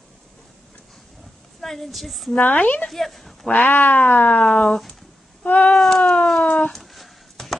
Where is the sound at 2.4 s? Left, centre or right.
Left.